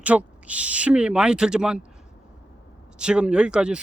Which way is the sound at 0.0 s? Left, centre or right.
Centre.